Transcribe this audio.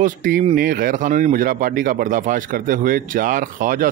उस टीम ने गैर कानूनी मुजरा पार्टी का पर्दाफाश करते हुए 4 ख्वाजा।